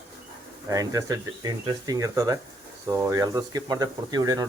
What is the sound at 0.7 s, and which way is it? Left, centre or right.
Speech, centre.